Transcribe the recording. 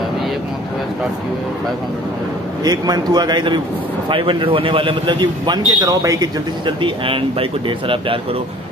अभी एक मंथ हुआ स्टार्ट किए हुए, 500। एक मंथ हुआ गाइस, अभी 500 होने वाले, मतलब कि 1K कराओ भाई के जल्दी से जल्दी, एंड भाई को ढेर सारा प्यार करो।